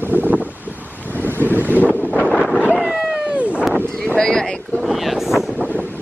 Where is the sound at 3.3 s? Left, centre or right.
Centre.